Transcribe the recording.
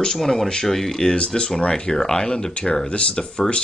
First one I want to show you is this one right here, Island of Terror. This is the first